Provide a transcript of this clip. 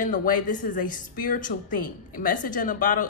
In the way, this is a spiritual thing. A message in a bottle.